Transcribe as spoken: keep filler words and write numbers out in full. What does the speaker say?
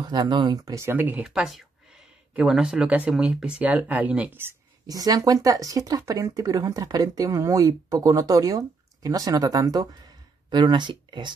Dando impresión de que es espacio. Que bueno, eso es lo que hace muy especial a Alien X. Y si se dan cuenta, sí es transparente, pero es un transparente muy poco notorio, que no se nota tanto, pero aún así es.